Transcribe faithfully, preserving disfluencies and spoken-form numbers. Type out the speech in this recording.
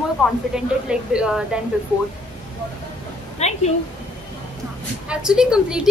More confident like uh, than before. Thank you. Actually, completing.